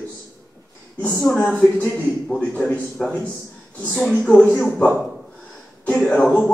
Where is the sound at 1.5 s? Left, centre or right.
Centre.